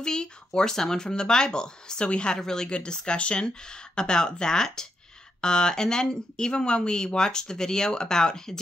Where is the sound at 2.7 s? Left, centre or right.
Left.